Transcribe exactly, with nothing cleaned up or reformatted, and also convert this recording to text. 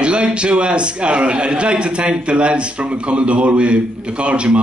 I'd like to ask, uh, I'd like to thank the lads from coming the whole way, the Cairde.